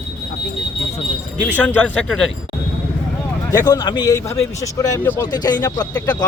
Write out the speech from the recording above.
আপনি? Division joint secretary. দেখুন, আমি এইভাবে বিশেষ করে এমনি বলতে চাই না, প্রত্যেকটা।